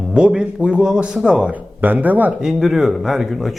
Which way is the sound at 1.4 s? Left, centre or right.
Right.